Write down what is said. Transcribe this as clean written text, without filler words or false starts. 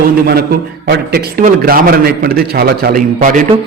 ఉంది మనకు. కాబట్టి టెక్స్టువల్ గ్రామర్ అనేటువంటిది చాలా చాలా ఇంపార్టెంట్.